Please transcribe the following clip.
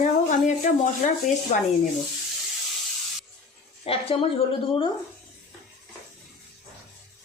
হোক, আমি একটা মশলার পেস্ট বানিয়ে নেব। 1 চামচ হলুদ গুঁড়ো।